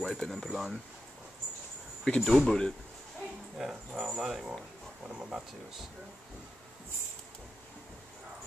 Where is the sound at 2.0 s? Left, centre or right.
Centre.